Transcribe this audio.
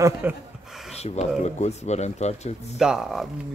Și v-a plăcut să vă reîntoarceți? Da.